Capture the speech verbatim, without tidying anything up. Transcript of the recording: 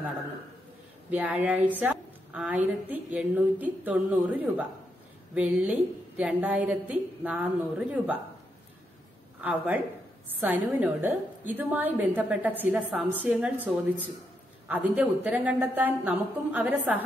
നടന്നു. വ്യാഴാഴ്ച ആയിരത്തി എണ്ണൂറ്റി തൊണ്ണൂറ് രൂപ, വെള്ളി രണ്ടായിരത്തി നാനൂറ് രൂപ. അവൾ സനുവിനോട് ഇതുമായി ബന്ധപ്പെട്ട ചില സംശയങ്ങൾ ചോദിച്ചു. അതിന്റെ ഉത്തരം കണ്ടെത്താൻ നമുക്കും അവരെ സഹാ.